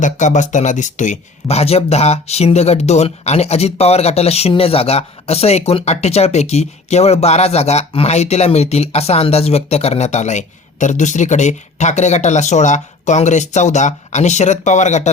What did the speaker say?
धक्का बसताना दिसतोय. भाजप 10, शिंदे गट 2 आणि अजित पवार गटाला 0 जागा असं एकूण 48पैकी केवळ 12 जागा महायुतीला मिळतील असा अंदाज व्यक्त करण्यात आला आहे. तर दुसरीकडे ठाकरे गटाला 16, काँग्रेस 14 आणि शरद पवार गटाला